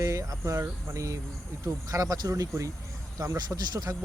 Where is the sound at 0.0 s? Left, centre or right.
Right.